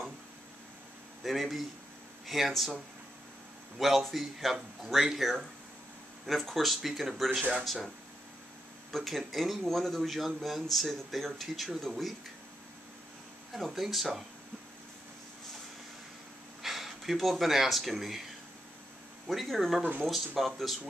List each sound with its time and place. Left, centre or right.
1.2 s a man's voice: centre
3.7 s a man's voice: centre
8.9 s a man's voice: centre
13.5 s a man's voice: centre
16.6 s speech: centre
19.2 s a man's voice: centre